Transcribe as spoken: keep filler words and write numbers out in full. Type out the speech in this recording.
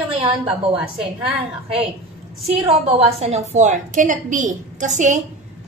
Ngayon, babawasin, ha? Okay. zero bawasan ng four. Cannot be. Kasi,